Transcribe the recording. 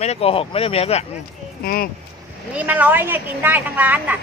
ไม่ได้โกหกไม่ได้เมียด้วย มีมาร้อยไงกินได้ทั้งร้านน่ะ